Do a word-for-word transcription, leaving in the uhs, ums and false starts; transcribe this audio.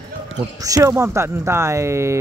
Một siêu bom tận tại.